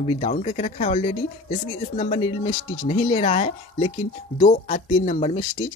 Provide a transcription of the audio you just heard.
भी डाउन करके रखा है ऑलरेडी, जैसे कि उस नंबर नीडल में स्टिच नहीं ले रहा है, लेकिन 2 और 3 नंबर में स्टिच।